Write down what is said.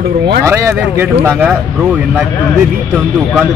நிறைய பேர் கேட்டிருந்தாங்க, ப்ரோ எனக்கு வந்து வீட்டில் வந்து உட்காந்து.